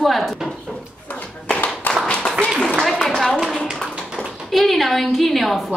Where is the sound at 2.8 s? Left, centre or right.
Centre.